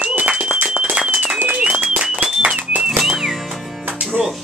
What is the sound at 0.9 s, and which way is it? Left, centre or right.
Applause, right.